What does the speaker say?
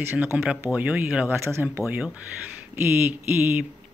Diciendo compra pollo y lo gastas en pollo. Y